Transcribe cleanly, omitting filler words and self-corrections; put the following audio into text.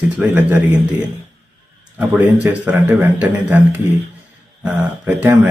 స్థితిలో ఇలా జరిగింది అని. అప్పుడు ఏం చేస్తారంటే వెంటనే దానికి ప్రత్యామ్నాయ.